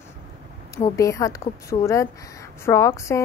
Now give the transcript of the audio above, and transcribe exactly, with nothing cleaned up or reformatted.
वो बेहद खूबसूरत फ्रॉक्स हैं।